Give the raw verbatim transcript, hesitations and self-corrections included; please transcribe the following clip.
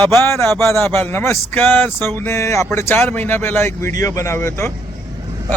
આભાર, આભાર, આભાર. નમસ્કાર સૌને. આપણે ચાર મહિના પહેલા એક વિડીયો બનાવ્યો હતો.